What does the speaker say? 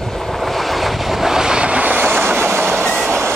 (no speech)